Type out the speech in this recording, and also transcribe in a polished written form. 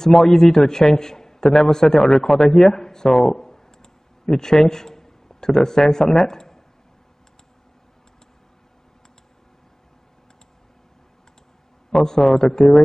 It's more easy to change the network setting or recorder here. So you change to the same subnet. Also the gateway.